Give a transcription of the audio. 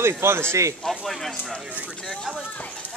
Really fun to see. I'll play next round.